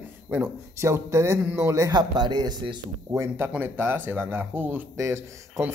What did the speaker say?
Bueno, si a ustedes no les aparece su cuenta conectada, se van a ajustes,